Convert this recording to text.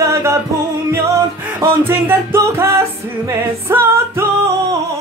다가 보면 언젠간 또 가슴에서도.